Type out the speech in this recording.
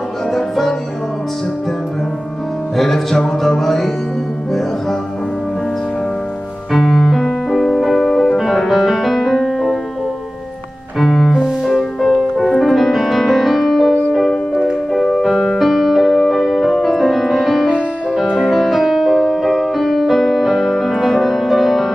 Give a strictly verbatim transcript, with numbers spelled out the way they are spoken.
עגבניות, ספטמבר אלף תשע מאות ארבעים ואחת.